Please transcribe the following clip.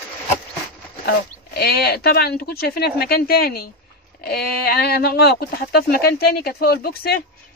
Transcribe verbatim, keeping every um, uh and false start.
اهو. إيه طبعا انتوا كنتوا شايفينها في مكان تاني، إيه أنا أنا آه كنت حاطاها في مكان تاني، كانت فوق البوكسه.